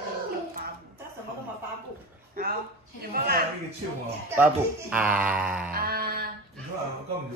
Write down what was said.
这什么都没发布。好，你爸爸。巴布啊。啊。